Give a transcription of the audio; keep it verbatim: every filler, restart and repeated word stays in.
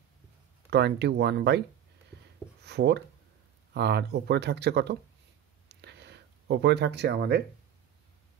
twenty one by four আর ওপরে থাকছে কত ওপরে থাকছে আমাদের।